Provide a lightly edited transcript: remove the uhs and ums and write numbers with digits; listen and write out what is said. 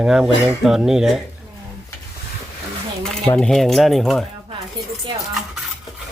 งามก็ยังตอนนี้แหละ มันแห้งมัน มันแห้งแล้วนี่หัว เอาผ้าเช็ดลูกแก้วเอา